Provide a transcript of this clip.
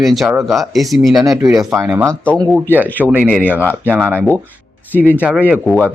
ဗင်ဂျာရက်က AC မီလန်နဲ့တွေ့တဲ့ final မှာ3ဂိုးပြတ်ရှုံးနေတဲ့နေရာကပြန်လာနိုင်ဖို့စတီဗင်ဂျာရက်ရဲ့ဂိုးက